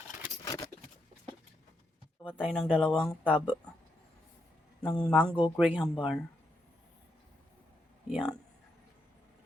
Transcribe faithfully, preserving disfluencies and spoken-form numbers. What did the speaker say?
Gawa tayo ng dalawang tub ng mango graham bar. Yan.